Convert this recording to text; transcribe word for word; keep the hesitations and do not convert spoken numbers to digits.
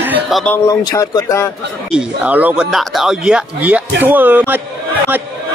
បើបងឡងឆើតគាត់ថា លោកក៏ដាក់ទៅឲ្យយៈយៈធ្វើម៉េចម៉េច។